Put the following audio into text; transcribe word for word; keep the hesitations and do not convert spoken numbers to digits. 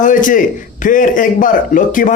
হয়েছে। ফের একবার লক্ষ্মী।